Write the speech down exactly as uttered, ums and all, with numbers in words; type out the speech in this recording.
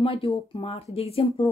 De opt martie, de exemplu.